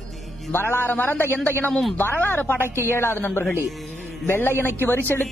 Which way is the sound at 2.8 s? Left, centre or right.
Left.